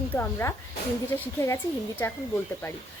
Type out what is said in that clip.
কিন্তু আমরা হিন্দিটা শিখে গেছি, হিন্দিটা এখন বলতে পারি।